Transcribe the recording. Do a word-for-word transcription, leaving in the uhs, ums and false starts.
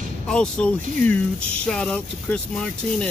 Also, huge shout out to Chris Martinez.